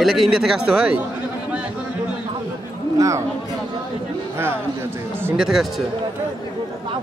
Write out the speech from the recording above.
এটা কি ইন্ডিয়া থেকে আসতে ভাই? না, হ্যাঁ, ইন্ডিয়া থেকে। ইন্ডিয়া থেকে আসছে।